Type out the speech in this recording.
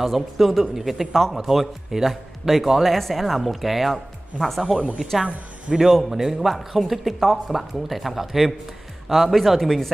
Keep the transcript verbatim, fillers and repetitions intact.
Nó giống tương tự như cái TikTok mà thôi. Thì đây, đây có lẽ sẽ là một cái mạng xã hội, một cái trang video mà nếu như các bạn không thích TikTok, các bạn cũng có thể tham khảo thêm. À, bây giờ thì mình sẽ